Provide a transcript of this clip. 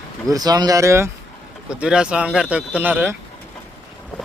గురుస్వామి గారు, పృథ్వీరాజ్ స్వామి గారు తొక్కుతున్నారు.